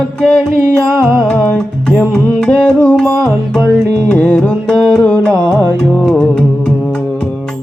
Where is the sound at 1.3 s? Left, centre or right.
Left.